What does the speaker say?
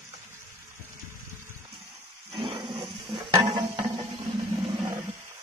(no speech)